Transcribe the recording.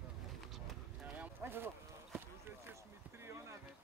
Uzet ćeš mi tri ona.